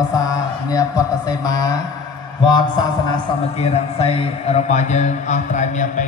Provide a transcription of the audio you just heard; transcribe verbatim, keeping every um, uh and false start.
សានាបតសីមាវត្តសាសនាសាមគ្គីរង្សីរបស់យើងអស់ត្រៃមាន។